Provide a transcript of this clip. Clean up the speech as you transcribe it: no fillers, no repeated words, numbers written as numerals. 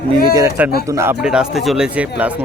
মিউজিকের একটা নতুন আপডেট আসতে চলেছে, প্লাস।